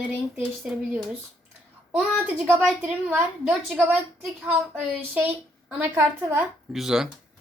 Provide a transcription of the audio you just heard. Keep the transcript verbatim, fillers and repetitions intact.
Renk değiştirebiliyoruz. on altı gigabayt RAM var. dört gigabaytlık hav- e, şey anakartı var. Güzel.